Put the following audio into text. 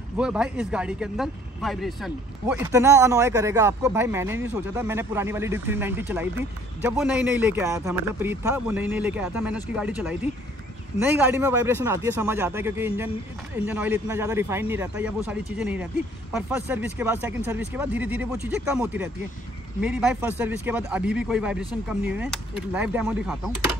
वो है भाई इस गाड़ी के अंदर वाइब्रेशन। वो इतना अनॉय करेगा आपको भाई, मैंने नहीं सोचा था। मैंने पुरानी वाली ड्यूक 390 चलाई थी जब वो नई नई लेके आया था, मतलब प्रीत था वो नई नई लेके आया था, मैंने उसकी गाड़ी चलाई थी। नई गाड़ी में वाइब्रेशन आती है, समझ आता है, क्योंकि इंजन ऑयल इतना ज़्यादा रिफाइन नहीं रहता या वो सारी चीज़ें नहीं रहती। पर फर्स्ट सर्विस के बाद, सेकंड सर्विस के बाद धीरे धीरे वो चीज़ें कम होती रहती हैं। मेरी भाई फर्स्ट सर्विस के बाद अभी भी कोई वाइब्रेशन कम नहीं हुई है। एक लाइव डेमो दिखाता हूँ।